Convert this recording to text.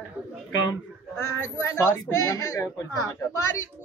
काम जो है ना सारी दुनिया में पहुंचाना चाहते हैं। सारी।